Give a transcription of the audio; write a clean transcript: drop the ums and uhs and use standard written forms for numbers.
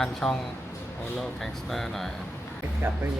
ช่องโอโลแก๊งสเตอร์หน่อย กลับไป